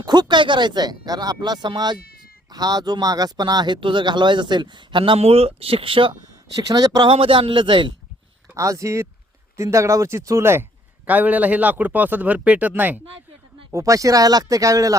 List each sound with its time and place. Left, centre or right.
0.0 s speech: right
2.5 s a man's voice: right
6.6 s speech: right
7.0 s a man's voice: right
8.5 s speech: right
11.0 s a man's voice: centre
13.7 s speech: right